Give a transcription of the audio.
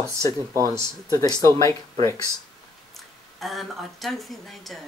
Sittingbourne's, do they still make bricks? I don't think they do.